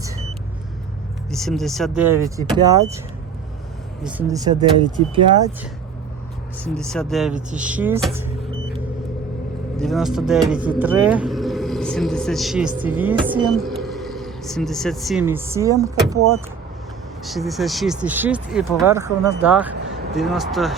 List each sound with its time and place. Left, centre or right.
1.3 s speech: centre
4.0 s speech: centre
6.7 s speech: centre
9.7 s speech: centre
13.1 s speech: centre
13.7 s speech: centre
17.2 s speech: centre